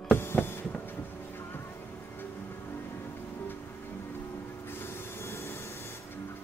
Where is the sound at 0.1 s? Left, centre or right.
Left.